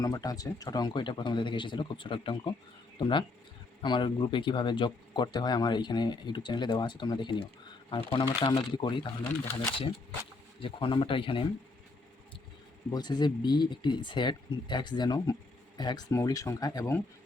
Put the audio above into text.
নম্বরটা হচ্ছে ছোট অঙ্ক, এটা প্রথম থেকে এসেছিলো, খুব ছোট একটা অঙ্ক। তোমরা আমার গ্রুপে কীভাবে যোগ করতে হয় আমার এখানে ইউটিউব চ্যানেলে দেওয়া আছে, তোমরা দেখে নিও। আর খ নম্বরটা আমরা যদি করি তাহলে দেখা যাচ্ছে যে খ নম্বরটা এখানে বলছে যে বি একটি সেট, এক্স যেন এক্স মৌলিক সংখ্যা এবং